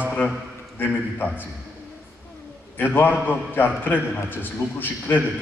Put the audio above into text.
De meditație. Eduardo chiar crede în acest lucru și crede că